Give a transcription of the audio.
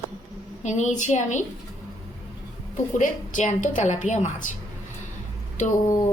নিয়েছি আমি পুকুরের জ্যান্ত তেলাপিয়া মাছ। তো।